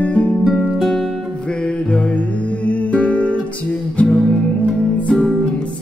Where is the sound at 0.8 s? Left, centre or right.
Centre.